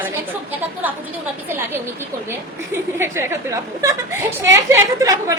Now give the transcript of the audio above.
171 আপু যদি ওনার পিছে লাগে, উনি কি করবে? 171 আপু, 171 আপু।